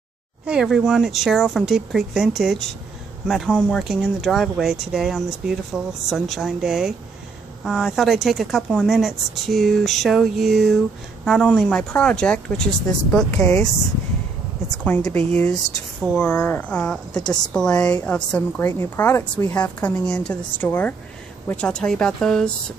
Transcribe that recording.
Hey everyone, it's Cheryl from Deep Creek Vintage. I'm at home working in the driveway today on this beautiful sunshine day. I thought I'd take a couple of minutes to show you not only my project, which is this bookcase. It's going to be used for the display of some great new products we have coming into the store, which I'll tell you about those.